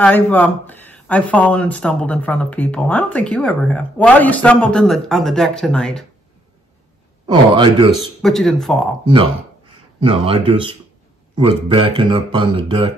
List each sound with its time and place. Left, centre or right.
0.0 s speech: centre
7.2 s speech: centre
7.9 s speech: centre
9.9 s speech: centre